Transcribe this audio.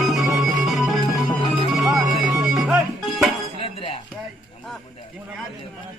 ஏய்.